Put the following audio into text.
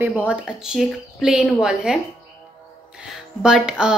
पे बहुत अच्छी एक प्लेन वॉल है, बट।